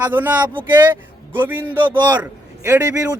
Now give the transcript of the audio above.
সাধনা আপুকে গোবিন্দ বর এডিবির।